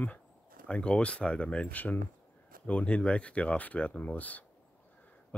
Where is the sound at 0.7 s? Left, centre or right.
Centre.